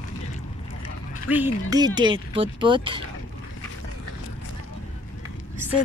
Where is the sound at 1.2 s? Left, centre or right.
Centre.